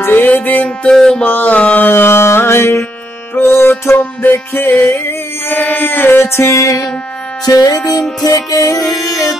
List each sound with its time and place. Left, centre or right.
0.0 s music: left
0.8 s music: centre
1.2 s music: left
3.9 s music: left
7.4 s music: left